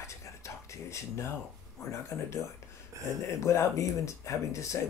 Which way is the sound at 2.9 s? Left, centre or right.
Right.